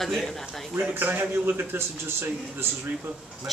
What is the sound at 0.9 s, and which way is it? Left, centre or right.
A man's voice, right.